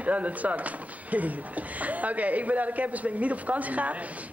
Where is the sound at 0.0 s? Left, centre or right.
Right.